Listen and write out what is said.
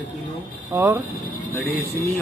Kilo. और रेशमी।